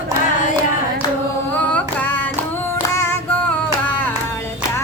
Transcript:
કાયા જો. કાનુડા ગોવાળ.